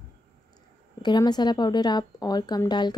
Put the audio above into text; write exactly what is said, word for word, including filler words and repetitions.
गरम मसाला पाउडर आप और कम डाल।